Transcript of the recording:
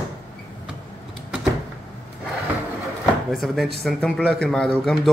Vrei să vedem ce se întâmplă când mai adăugăm